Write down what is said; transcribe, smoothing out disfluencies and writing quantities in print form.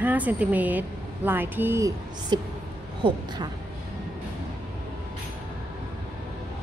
5 เซนติเมตรลายที่ 16 ค่ะ